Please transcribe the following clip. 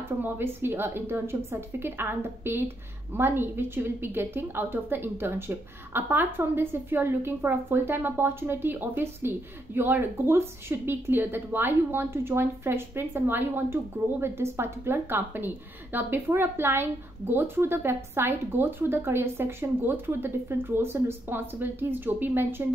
From obviously an internship certificate and the paid money which you will be getting out of the internship. Apart from this, if you are looking for a full-time opportunity, obviously your goals should be clear that why you want to join Freshprints and why you want to grow with this particular company. Now, before applying, go through the website, go through the career section, go through the different roles and responsibilities जो भी mentioned.